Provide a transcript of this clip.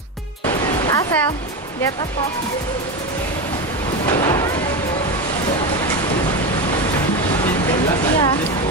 Asel, lihat apa? Ya.